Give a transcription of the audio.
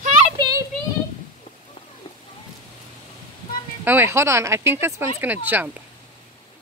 Hi, baby. Oh wait, hold on. I think this one's gonna jump.